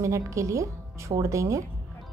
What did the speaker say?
Minute के लिए छोड़ देंगे।